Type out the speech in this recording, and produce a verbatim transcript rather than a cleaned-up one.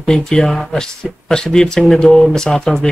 नहीं किया। अर्शदीप सिंह ने दो ओवर में सात रन।